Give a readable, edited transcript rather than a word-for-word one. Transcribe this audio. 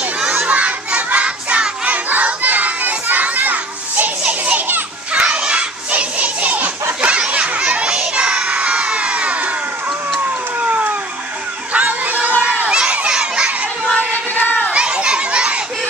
Move on the foxtrot and poke on the salsa. Shake, shake, shake it, hi-ya! Shake, shake, shake it, hi-ya! Arriba! Top of the world! Every boy, every girl.